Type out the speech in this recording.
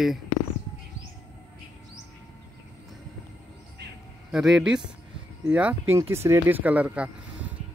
Reddish या pinkish reddish colour का।